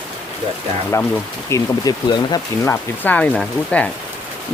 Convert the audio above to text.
เลือดจาง ลำอยู่ กินก็ไม่ใช่เปลืองนะครับ กินลาบกินซ่านี่นะ อู้แต่